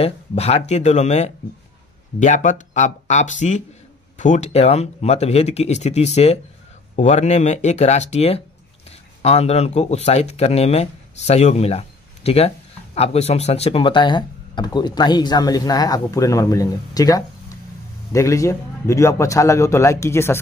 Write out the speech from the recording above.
भारतीय दलों में व्यापक आपसी फूट एवं मतभेद की स्थिति से उबरने में एक राष्ट्रीय आंदोलन को उत्साहित करने में सहयोग मिला। ठीक है, आपको इसको हम संक्षेप में बताए हैं, आपको इतना ही एग्जाम में लिखना है, आपको पूरे नंबर मिलेंगे। ठीक है, देख लीजिए। वीडियो आपको अच्छा लगे हो तो लाइक कीजिए, सब्सक्राइब।